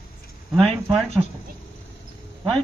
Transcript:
9 points వస్తాయి. Right.